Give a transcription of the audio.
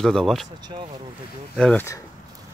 Burada da var. Saçağı var orada gördüm. Evet.